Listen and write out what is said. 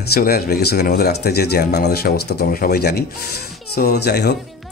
চলে আসবে কিছুক্ষণের মধ্যে। রাস্তায় যে জ্যাম, বাংলাদেশের অবস্থা তো আমরা সবাই জানি। সো যাই হোক।